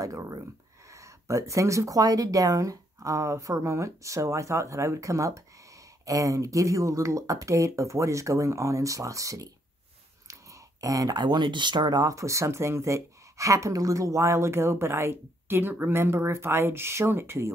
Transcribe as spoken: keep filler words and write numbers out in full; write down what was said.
Lego room. But things have quieted down uh, for a moment, so I thought that I would come up and give you a little update of what is going on in Sloth City. And I wanted to start off with something that happened a little while ago, but I didn't remember if I had shown it to you.